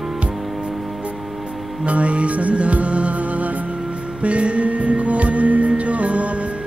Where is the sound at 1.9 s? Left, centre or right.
Right.